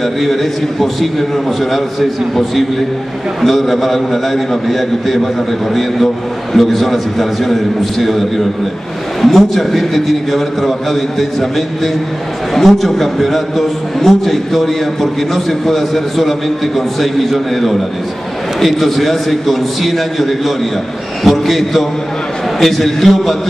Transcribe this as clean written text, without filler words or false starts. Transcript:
River. Es imposible no emocionarse, es imposible no derramar alguna lágrima a medida que ustedes vayan recorriendo lo que son las instalaciones del Museo de River Plate. Mucha gente tiene que haber trabajado intensamente, muchos campeonatos, mucha historia, porque no se puede hacer solamente con 6 millones de dólares. Esto se hace con 100 años de gloria, porque esto es el Club.